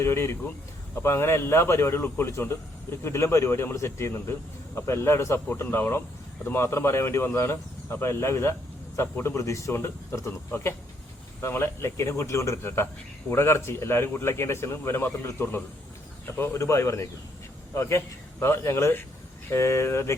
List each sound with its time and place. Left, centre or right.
0.0 s a man's voice: left